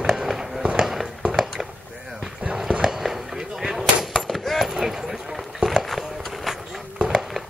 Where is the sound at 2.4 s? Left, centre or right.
Centre.